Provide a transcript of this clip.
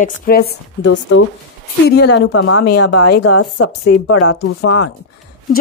Express. दोस्तों, serial Anupama में अब आएगा सबसे बड़ा तूफान।